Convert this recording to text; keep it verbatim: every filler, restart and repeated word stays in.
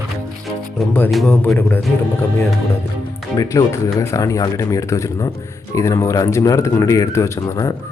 ரொம்ப அதிகமாகவும் போயிடக்கூடாது, ரொம்ப கம்மியாக இருக்கக்கூடாது. பெட்டில் ஊற்றுறதுக்காக சாணி ஆல்ரெடி நம்ம எடுத்து வச்சுருந்தோம். இது நம்ம ஒரு அஞ்சு மணி நேரத்துக்கு முன்னாடி எடுத்து வச்சுருந்தோம்னா.